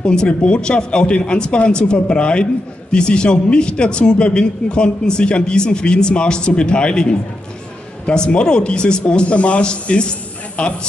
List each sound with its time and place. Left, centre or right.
0.0 s a man's voice: centre